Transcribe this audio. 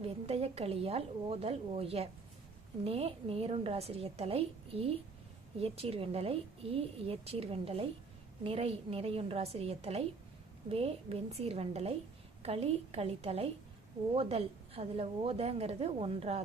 வெந்தயக்களியால் ஓதல் ஓய. நே நேரொன்றாசிரியத்தலை, இ இயற்சீர் வெண்டலை, இ இயற்சீர் வெண்டலை, நிறை நிறையொன்றாசிரியத்தலை, வே வெண்சீர் வெண்டலை, களி கழித்தலை, ஓதல் அதில் ஓதங்கிறது ஒன்றா.